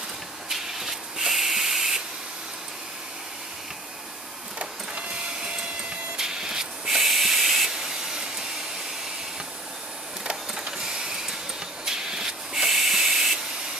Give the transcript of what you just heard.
(no speech)